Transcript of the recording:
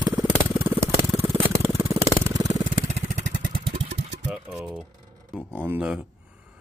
Uh-oh. On the